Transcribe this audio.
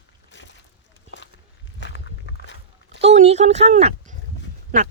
ตู้นี้ค่อนข้างหนัก หนัก